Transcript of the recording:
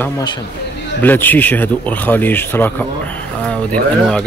ما شاء الله. بلاد شيشة هادو الخليج تراكا. ودي الأنواع.